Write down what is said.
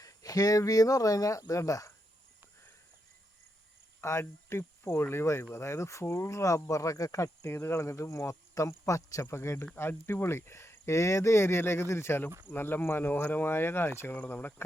Heavy എന്ന് പറഞ്ഞു കഴിഞ്ഞാൽ ഇത് കണ്ട അടിപൊളി വൈബ്. അതായത് ഫുൾ റബ്ബറൊക്കെ കട്ട് ചെയ്ത് കളഞ്ഞിട്ട് മൊത്തം പച്ചപ്പൊക്കെ ആയിട്ട് അടിപൊളി. ഏത് ഏരിയയിലേക്ക് തിരിച്ചാലും നല്ല മനോഹരമായ കാഴ്ചകളാണ് നമ്മുടെ.